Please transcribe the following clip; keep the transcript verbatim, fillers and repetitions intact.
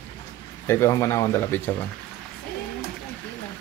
Ahí pero son buena onda la picha, pa. Sí, tranquila.